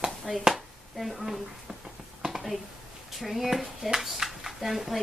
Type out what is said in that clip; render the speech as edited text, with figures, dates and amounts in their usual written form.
Like then like turn your hips, then like.